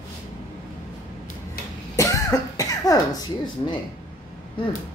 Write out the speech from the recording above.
Excuse me.